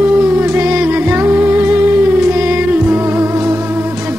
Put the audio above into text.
Reng a dam em maw ka.